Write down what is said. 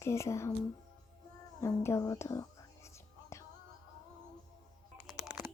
후기를 한번 남겨보도록 하겠습니다.